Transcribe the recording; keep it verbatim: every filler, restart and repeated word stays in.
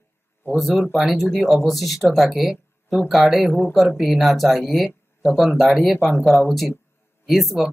ওজুর পানি যদি অবশিষ্ট থাকে, তো খাড়ে হোকর পিনা চাহিয়ে, তখন দাঁড়িয়ে পান করা উচিত। ইস।